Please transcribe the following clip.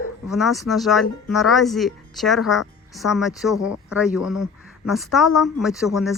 В нас, на жаль, наразі черга саме цього району настала. Ми цього не